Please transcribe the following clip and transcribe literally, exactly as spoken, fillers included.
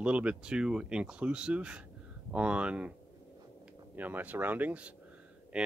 A little bit too inclusive on, you know, my surroundings.